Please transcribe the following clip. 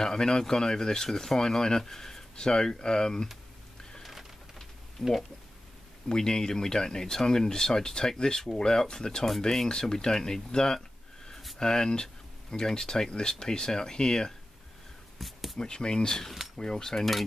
I mean, I've gone over this with a fineliner, so what we need and we don't need. So I'm going to decide to take this wall out for the time being, so we don't need that, and I'm going to take this piece out here, which means we also need